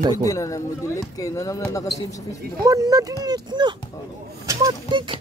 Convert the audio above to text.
Pwede na na mo delete kay na naman nakasave sa Facebook. Man na delete na. Matik.